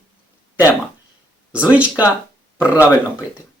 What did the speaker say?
Тема: звичка правильно пити.